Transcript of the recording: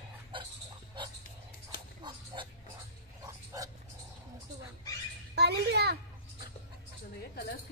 पानी पिला। तो देखिए कलर्स।